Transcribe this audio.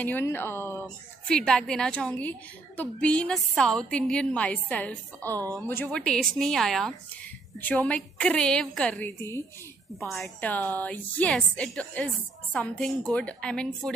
Genuine feedback देना चाहूँगी तो being a South Indian myself, मुझे वो टेस्ट नहीं आया जो मैं क्रेव कर रही थी, but yes, it is something good. I mean, food.